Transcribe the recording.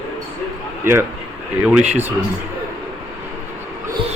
ये एवढीशीच रूम.